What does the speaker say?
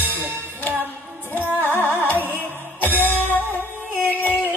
คำชายได้